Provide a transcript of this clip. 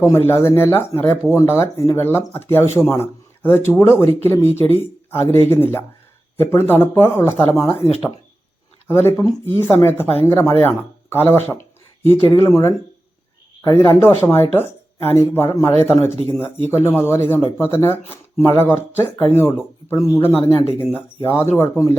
വരില്ല. അത് തന്നെയല്ല, നിറയെ പൂവുണ്ടാകാൻ ഇതിന് വെള്ളം അത്യാവശ്യവുമാണ്. അത് ചൂട് ഒരിക്കലും ഈ ചെടി ആഗ്രഹിക്കുന്നില്ല. എപ്പോഴും തണുപ്പ് ഉള്ള സ്ഥലമാണ് ഇതിനിഷ്ടം. അതുപോലെ ഇപ്പം ഈ സമയത്ത് ഭയങ്കര മഴയാണ്, കാലവർഷം. ഈ ചെടികൾ മുഴുവൻ കഴിഞ്ഞ 2 വർഷമായിട്ട് ഞാൻ ഈ മഴയത്താണ് വെച്ചിരിക്കുന്നത്. ഈ കൊല്ലം അതുപോലെ ഇതുണ്ടോ, ഇപ്പോൾ തന്നെ മഴ കുറച്ച് കഴിഞ്ഞതേയുള്ളൂ. ഇപ്പോഴും മുഴുവൻ നനഞ്ഞാണ്ടിരിക്കുന്നത്, യാതൊരു കുഴപ്പമില്ല.